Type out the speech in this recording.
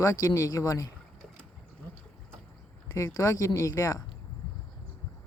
ตัวกินอีกอยู่บ่นี่ ถืกตัวกินอีกแล้ว